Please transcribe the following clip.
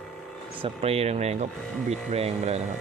สเปรย์แรงๆก็บิดแรงไปเลยนะครับ